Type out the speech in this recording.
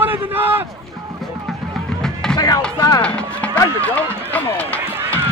What is it, Notch? Stay outside. There you go. Come on.